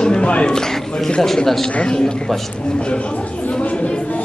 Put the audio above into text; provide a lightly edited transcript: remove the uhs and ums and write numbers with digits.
Тільки далі, далі, да? Ви побачите.